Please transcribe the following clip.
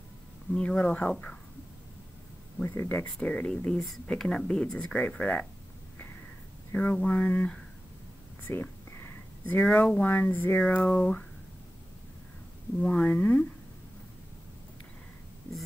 Need a little help with your dexterity. These picking up beads is great for that. 0, 1, let's see, 0, 1, 0, 1,